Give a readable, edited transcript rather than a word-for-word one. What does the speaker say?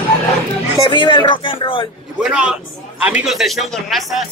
Que vive el rock and roll. Y bueno, amigos de Show de Raza,